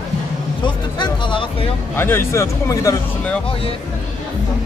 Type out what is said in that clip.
저스트 팬 다 나갔어요? 아니요, 있어요. 조금만 기다려 주실래요? 아, 예.